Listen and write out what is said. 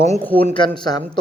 ของคูณกัน 3